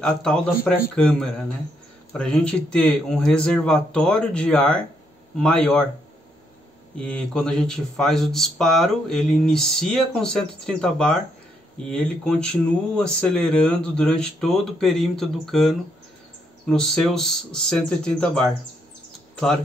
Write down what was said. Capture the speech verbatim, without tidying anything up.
A tal da pré-câmara, né? Para a gente ter um reservatório de ar maior. E quando a gente faz o disparo, ele inicia com cento e trinta bar e ele continua acelerando durante todo o perímetro do cano nos seus cento e trinta bar. Claro.